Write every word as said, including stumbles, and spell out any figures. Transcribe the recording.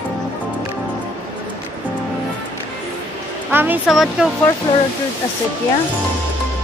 আমি চবতকৈ ওপৰ ফ্ল'ৰত আছোঁ এতিয়া।